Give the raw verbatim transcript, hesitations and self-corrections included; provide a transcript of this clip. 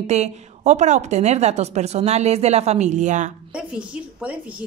O para obtener datos personales de la familia. Pueden fingir, pueden fingir.